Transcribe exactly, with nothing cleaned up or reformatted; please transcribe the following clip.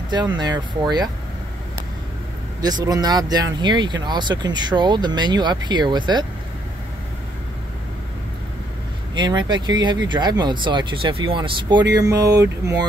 Down there for you. This little knob down here, you can also control the menu up here with it. And right back here you have your drive mode selector. So if you want a sportier mode, more